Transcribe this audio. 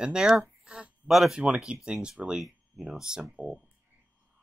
In there. But if you want to keep things really, simple.